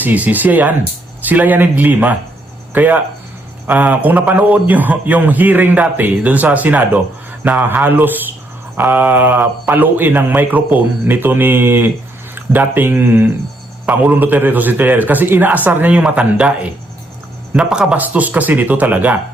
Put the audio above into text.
ICC, siya yan. Sila yan ni Lima. Kaya kung napanood nyo yung hearing dati doon sa Senado na halos paluin ng microphone nito ni dating Pangulong Duterte ito si Trillanes kasi inaasar niya yung matanda eh. Napakabastos kasi nito talaga.